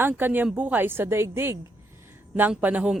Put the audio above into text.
Ang kanyang buhay sa daigdig. Nang panahong